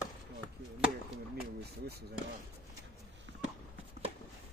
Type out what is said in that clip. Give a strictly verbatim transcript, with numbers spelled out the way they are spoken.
No, mica è come il mio questo, questo se ne va.